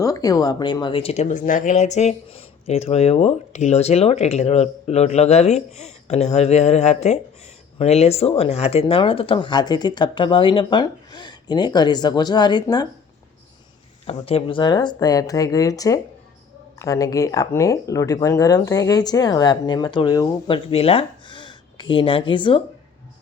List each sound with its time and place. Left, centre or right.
0.0 s speech: centre
14.0 s speech: left